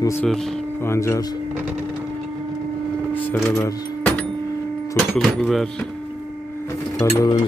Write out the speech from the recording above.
Mısır, pancar, seralar, turşuluk biber, tarlaların.